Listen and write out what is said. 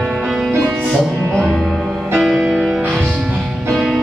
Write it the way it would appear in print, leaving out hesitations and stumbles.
そう明日。